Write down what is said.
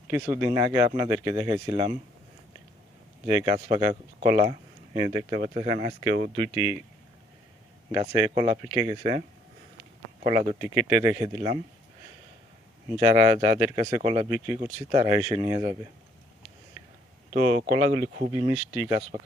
কিছুদিন আগে আপনাদেরকে দেখাইছিলাম যে গাছ পাকা কলা, দেখতে পাচ্ছেন আজকেও দুইটি গাছে কলা পেকে গেছে। কলা দুটি কেটে রেখে দিলাম, যাদের কাছে কলা বিক্রি করছি তারা এসে নিয়ে যাবে। তো কলাগুলি খুবই মিষ্টি, গাছ পাকা।